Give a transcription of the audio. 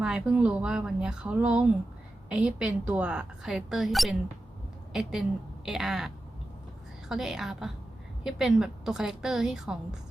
มายเพิ่งรู้ว่าวันเนี้ยเขาลง ไอ้ที่เป็นตัว character ที่เป็น ไอเต็น AR เขาเรียก AR ปะที่เป็นแบบตัว character ที่ของ